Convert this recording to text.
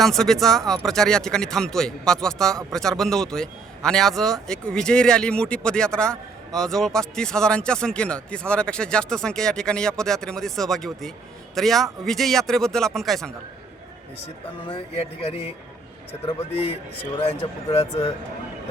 विधानसभेचा प्रचार या ठिकाणी थांबतोय, 5 वाजता प्रचार बंद होतोय आणि आज एक विजयी रॅली, मोठी पदयात्रा, जवळपास 30 हजारांच्या संख्येनं, 30 हजारापेक्षा जास्त संख्या या ठिकाणी या पदयात्रेमध्ये सहभागी होती. तर या विजयी यात्रेबद्दल आपण काय सांगाल? निश्चितपणानं या ठिकाणी छत्रपती शिवरायांच्या पुतळ्याचं.